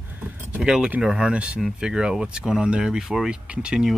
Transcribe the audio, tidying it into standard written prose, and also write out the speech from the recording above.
So we got to look into our harness and figure out what's going on there before we continue.